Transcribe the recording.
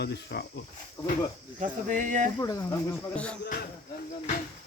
রাস্তা দিয়ে।